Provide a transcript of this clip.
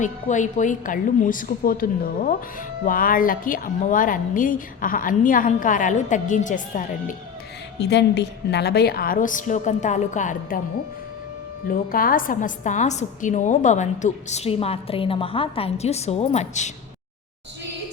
ఎక్కువ అయిపోయి కళ్ళు మూసుకుపోతుందో వాళ్ళకి అమ్మవారు అన్ని అహంకారాలు తగ్గించేస్తారండి. ఇదండి 46వ శ్లోకం తాలూకా అర్థము. లోకా సమస్త సుఖినో భవంతు. శ్రీమాత్రే నమః. Thank you so much.